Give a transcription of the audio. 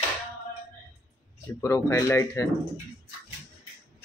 ये profile light है।